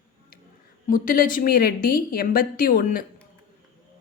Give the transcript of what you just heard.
Muthulakshmi Reddy 81.